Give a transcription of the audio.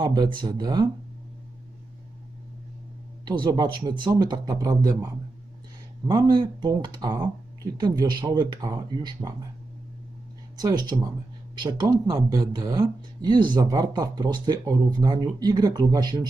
ABCD, to zobaczmy, co my tak naprawdę mamy. Mamy punkt A, czyli ten wierzchołek A już mamy. Co jeszcze mamy? Przekątna BD jest zawarta w prostej o równaniu y równa się